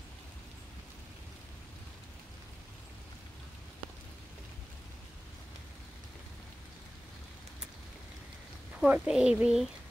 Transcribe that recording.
Poor baby.